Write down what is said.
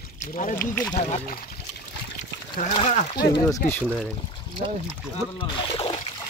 আরে বীজের থাকা। চিংড়ি মাছ কি সুন্দর।